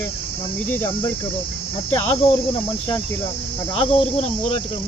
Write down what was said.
ನಮ್ಮ ಇದಿದೆ ಅಂಬೇಡ್ಕರು. ಮತ್ತೆ ಆಗೋವರೆಗೂ ನಮ್ಮ ಮನಃಶಾಂತಿ ಇಲ್ಲ. ಅದು ಆಗೋವರೆಗೂ ನಮ್ಮ ಹೋರಾಟಗಳು.